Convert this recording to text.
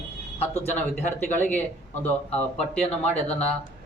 10 ಜನ ವಿದ್ಯಾರ್ಥಿಗಳಿಗೆ ಒಂದು ಪಟ್ಟಿಯನ್ನು ಮಾಡಿ ಅದನ್ನು.